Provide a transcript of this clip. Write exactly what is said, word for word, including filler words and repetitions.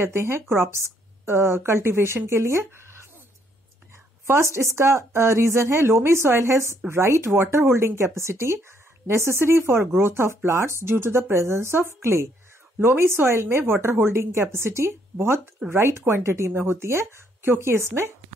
कहते हैं crops cultivation के लिए। फर्स्ट इसका रीजन है loamy soil has right water holding capacity necessary for growth of plants due to the presence of clay. Loamy soil में water holding capacity बहुत right quantity में होती है क्योंकि इसमें।